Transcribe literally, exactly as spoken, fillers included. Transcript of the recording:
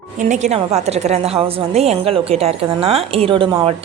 இன்றைக்கி நம்ம பார்த்துட்டு இருக்கிற இந்த ஹவுஸ் வந்து எங்கே லொக்கேட்டாக இருக்குதுன்னா, ஈரோடு மாவட்டம்.